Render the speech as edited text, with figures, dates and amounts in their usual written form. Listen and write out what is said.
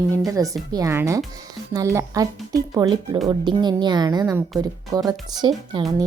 പുഡിങ്ങിന്റെ റെസിപ്പിയാണ്. നല്ല അടിപൊളി പുഡിങ് തന്നെയാണ്. നമുക്കൊരു കുറച്ച് ഇളനീർ.